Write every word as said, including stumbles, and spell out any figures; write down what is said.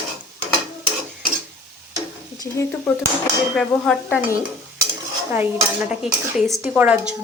যেহেতু প্রথমে তেলের ব্যবহারটা নেই, তাই রান্নাটাকে একটু টেস্টি করার জন্য।